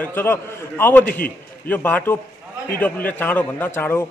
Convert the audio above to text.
छ र अबदेखि यो बाटो पिडब्ल्यूले चाँडोभन्दा चाँडो।